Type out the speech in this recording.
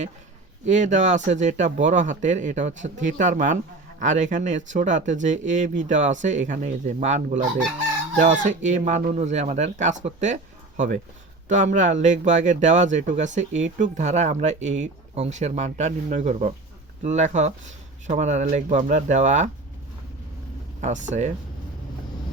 এ দেওয়া আছে যে এটা বড় হাতের, এটা হচ্ছে থিটার মান, আর এখানে ছোট হাতে যে এ বি দেওয়া আছে, এখানে এই যে মানগুলো যে দেওয়া আছে এই মান অনুযায়ী আমাদের কাজ করতে হবে। তো আমরা লিখবো আগে দেওয়া যেটুক আছে এইটুক ধারা আমরা এই অংশের মানটা নির্ণয় করব। লেখো, সমাধানে লিখবো আমরা দেওয়া আছে।